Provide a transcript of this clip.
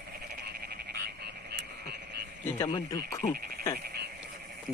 Tidak mendukung.